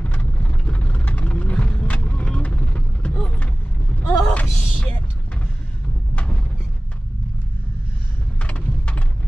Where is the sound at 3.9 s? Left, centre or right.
Left.